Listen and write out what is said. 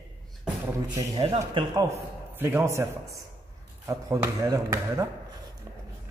ال produit الثاني هذا كنلقاوه في les grandes surfaces. هذا ال produit هذا هو هذا.